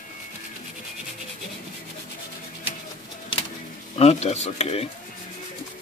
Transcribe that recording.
But that's okay.